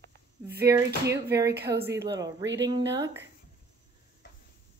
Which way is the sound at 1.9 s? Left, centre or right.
Right.